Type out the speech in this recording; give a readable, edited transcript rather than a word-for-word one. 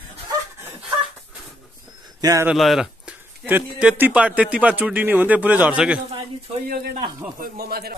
यहाँ आएर ल हेर, त्यति पार्ट चुडिने हो भने पुरै झर्छ के।